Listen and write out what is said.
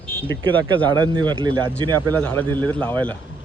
डिक्कीत अख्ख्या झाडांनी भरलेली. आजीने आपल्याला झाडं दिलेली आहेत लावायला.